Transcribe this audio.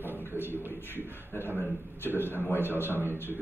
凤梨科技回去。那他们这个是他们外交上面这个。